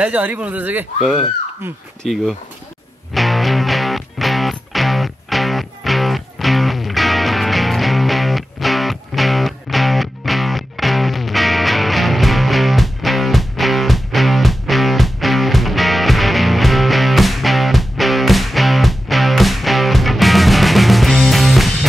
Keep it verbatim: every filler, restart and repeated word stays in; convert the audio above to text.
चाहिँ हरि हुनुहुँदैछ कि। हो, ठिक हो।